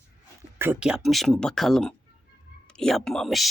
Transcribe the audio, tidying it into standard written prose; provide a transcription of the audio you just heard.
Kök yapmış mı bakalım. Yapmamış.